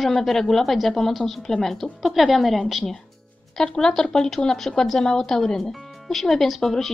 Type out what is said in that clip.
Możemy wyregulować za pomocą suplementów, poprawiamy ręcznie. Kalkulator policzył na przykład za mało tauryny. Musimy więc powrócić